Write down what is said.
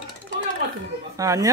성형 같은 거 봐. 아, 안녕.